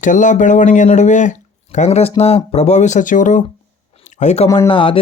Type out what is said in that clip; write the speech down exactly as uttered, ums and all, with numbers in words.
ಇಷ್ಟೆಲ್ಲ ಬೆಳವಣಿಗೆ ನಡುವೆ ಕಾಂಗ್ರೆಸ್ನ ಪ್ರಭಾವಿ ಸಚಿವರು ಹೈಕಮಾಂಡ್ನ ಆದೇಶ.